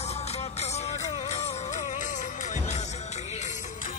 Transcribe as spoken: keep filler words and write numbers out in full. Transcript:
বতৰ।